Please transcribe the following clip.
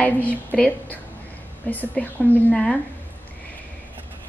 Leves de preto, vai super combinar.